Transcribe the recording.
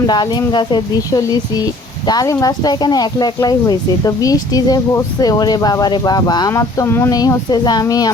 ডালিম গাছের দৃশ্য লিছি। ডালিম গাছটা এখানে একলা একলাই হয়েছে। তো বৃষ্টি যে হচ্ছে, ওরে বাবা রে বাবা, আমার তো মনেই হচ্ছে যে আমি।